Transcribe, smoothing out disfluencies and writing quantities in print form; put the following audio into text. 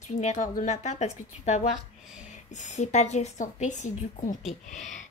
Une erreur de ma part parce que tu vas voir, c'est pas de l'estampé, c'est du compté.